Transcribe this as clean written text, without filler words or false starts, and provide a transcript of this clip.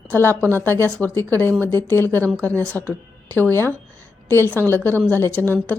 चला आपण आता गॅसवरती कढईमध्ये तेल गरम करण्यासाठी ठेवूया. तेल चांगलं गरम झाल्याच्या नंतर.